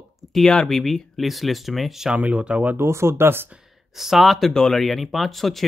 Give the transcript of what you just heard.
TRB भी इस list में शामिल होता हुआ 210 $7 यानी 506